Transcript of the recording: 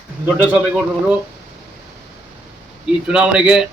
ದೊಡ್ಡಸ್ವಾಮಿಗೌಡರವರು ಈ ಚುನಾವಣೆಗೆ.